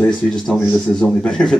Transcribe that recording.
So you just told me this is only better for